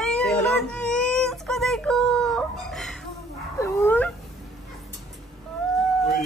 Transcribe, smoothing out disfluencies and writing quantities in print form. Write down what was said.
Say hello. इसको देखो।